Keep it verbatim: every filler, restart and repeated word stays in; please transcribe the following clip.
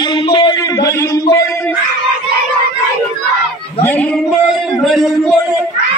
വരുമ്പോൾ വരുമ്പോൾ വരുമ്പോൾ.